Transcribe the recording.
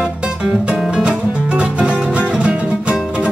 (no speech)